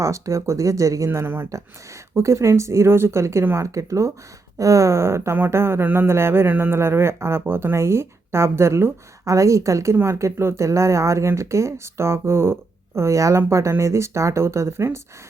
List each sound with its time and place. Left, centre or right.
0.0 s speech: right
1.2 s speech: right
2.1 s speech: right
13.0 s speech: right